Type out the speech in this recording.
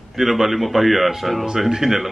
Hindi na bali mapahiya siya. Basta hindi niya lang.